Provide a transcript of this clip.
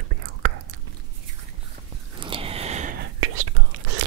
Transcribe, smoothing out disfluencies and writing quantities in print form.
Be okay. Just fall asleep.